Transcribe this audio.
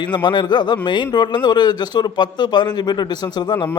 இந்த மனை இருக்குது. அதான் மெயின் ரோட்லேருந்து ஒரு ஜஸ்ட் ஒரு 10-15 மீட்டர் டிஸ்டன்ஸில் தான் நம்ம.